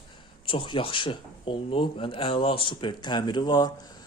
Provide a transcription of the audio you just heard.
Çox yaxşı olunub, yəni əla, super təmiri var.